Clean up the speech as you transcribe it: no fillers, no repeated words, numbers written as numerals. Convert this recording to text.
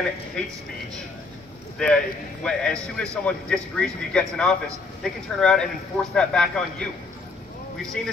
Hate speech, that as soon as someone who disagrees with you gets in office, they can turn around and enforce that back on you. We've seen this.